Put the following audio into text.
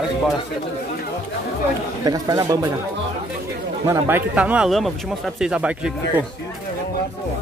Bora. Pega as pernas bambas já. Mano, a bike tá numa lama. Vou te mostrar pra vocês a bike do jeito que ficou.